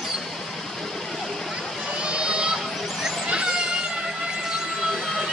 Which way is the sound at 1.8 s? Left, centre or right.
Right.